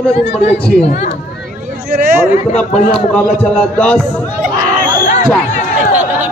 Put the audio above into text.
Team बड़ी अच्छी है और इतना बढ़िया मुकाबला चल रहा है 10-4।